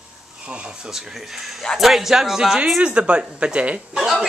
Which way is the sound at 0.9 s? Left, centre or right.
Centre.